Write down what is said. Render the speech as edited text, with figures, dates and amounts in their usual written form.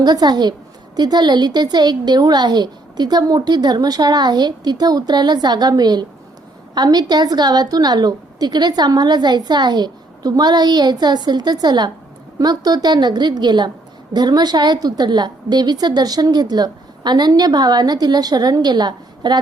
आहे. तिथं ललितेचं एक देऊळ आहे. तिथं मोठी धर्मशाळा आहे. तिथं उतरायला जागा मिळेल. आम्ही त्याच गावातून आलो. तिकडेच आम्हाला जायचं आहे. तुम्हालाही यायचं असेल तर चला. मग तो त्या नगरीत गेला. धर्मशाळेत उतरला. देवीचं दर्शन घेतलं. अनन्य भावानं तिला शरण गेला.